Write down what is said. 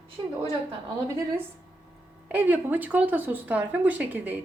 Şimdi ocaktan alabiliriz. Ev yapımı çikolata sosu tarifim bu şekildeydi.